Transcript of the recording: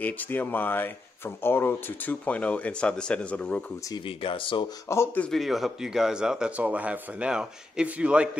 HDMI from auto to 2.0 inside the settings of the Roku TV, guys. So I hope this video helped you guys out. That's all I have for now. If you like